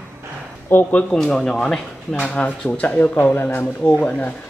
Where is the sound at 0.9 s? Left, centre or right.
Left.